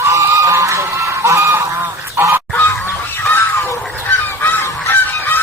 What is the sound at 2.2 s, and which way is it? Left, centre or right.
Goose, right.